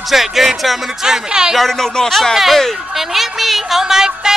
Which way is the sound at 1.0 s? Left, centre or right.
Centre.